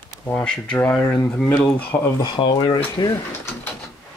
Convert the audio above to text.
Washer dryer in the middle of the hallway right here.